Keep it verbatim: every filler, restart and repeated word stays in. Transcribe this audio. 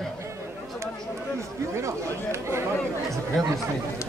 Заповядай.